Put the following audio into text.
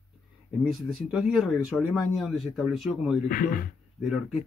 En 1710 regresó a Alemania, donde se estableció como director de la Orquesta.